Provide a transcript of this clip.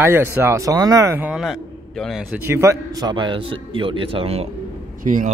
8月10号，松安南，松安南，9点17分，刷牌的是有列车通过702。